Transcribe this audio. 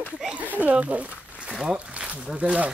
Loko. Oo, gagalaw.